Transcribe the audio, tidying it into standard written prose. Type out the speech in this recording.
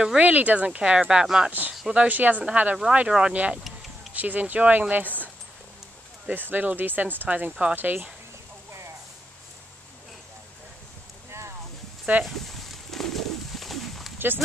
Really doesn't care about much, although she hasn't had a rider on yet. She's enjoying this little desensitising party. That's it. Just